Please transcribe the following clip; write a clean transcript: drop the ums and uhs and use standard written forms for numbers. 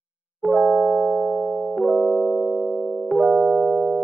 (no speech)